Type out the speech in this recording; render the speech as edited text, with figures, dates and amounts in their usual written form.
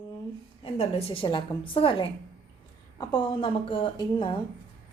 എന്തുണ്ട് വിശേഷം? എല്ലാവർക്കും സുഖമല്ലേ? അപ്പോൾ നമുക്ക് ഇന്ന്